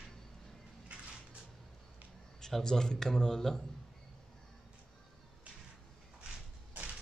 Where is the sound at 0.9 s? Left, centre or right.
Right.